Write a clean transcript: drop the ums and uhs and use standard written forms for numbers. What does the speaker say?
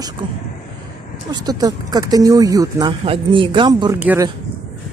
Ну, что-то как-то неуютно. Одни гамбургеры.